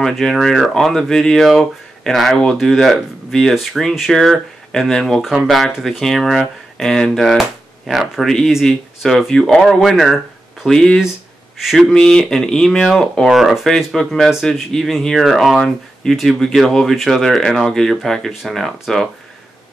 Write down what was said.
Generator on the video, and I will do that via screen share, and then we'll come back to the camera, and yeah, pretty easy. So if you are a winner, please shoot me an email or a Facebook message. Even here on YouTube, we get a hold of each other, and I'll get your package sent out. So.